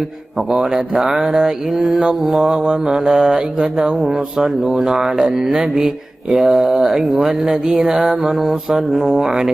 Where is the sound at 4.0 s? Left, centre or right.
Centre.